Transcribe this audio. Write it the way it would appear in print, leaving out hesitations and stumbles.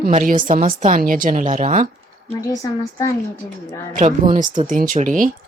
మరియు సమస్త అన్యజనులారా, మరియు సమస్త అన్యజనులారా, ప్రభువును స్తుతించుడి.